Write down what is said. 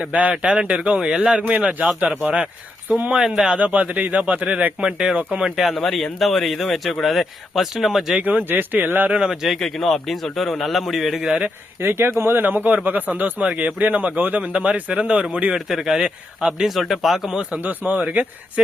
Talent இருக்கோ அவங்க எல்லாருக்குமே நான் ஜாப் தர போறேன். சும்மா இந்த அதை பார்த்துட்டு இதை பார்த்துட்டு ரெக்கமெண்ட்டு ரொக்கமெண்ட்டு அந்த மாதிரி எந்த ஒரு இதுவும் வச்சக்கூடாது. ஃபர்ஸ்ட் நம்ம ஜெயிக்கணும், ஜெயிச்சுட்டு எல்லாரும் நம்ம ஜெயிக்க வைக்கணும் அப்படின்னு சொல்லிட்டு ஒரு நல்ல முடிவு எடுக்கிறாரு. இதை கேட்கும் போது நமக்கும் ஒரு பக்கம் சந்தோஷமா இருக்கு. எப்படியோ நம்ம கௌதம் இந்த மாதிரி சிறந்த ஒரு முடிவு எடுத்திருக்காரு அப்படின்னு சொல்லிட்டு பார்க்கும்போது சந்தோஷமாவும் இருக்கு.